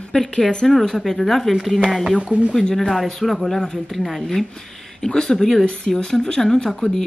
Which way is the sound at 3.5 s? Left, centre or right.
Left.